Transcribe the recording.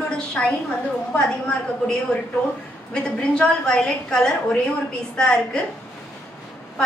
Shine வந்து ரொம்ப அதிகமாக இருக்கக்கூடிய ஒரு tone with brinjal violet colour. ஒரே ஒரு பீஸ் தான் இருக்குது.